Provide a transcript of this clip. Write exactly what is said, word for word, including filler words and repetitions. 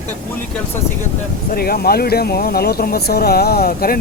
ಕೂಲಿ ಕೆಲಸ ಸಿಗುತ್ತೆ. ಸರ್, ಈಗ ಮಾಲ್ವಿ ಡ್ಯಾಮು ನಲವತ್ತೊಂಬತ್ತು ಸಾವಿರ ಕರೆಂಟ್.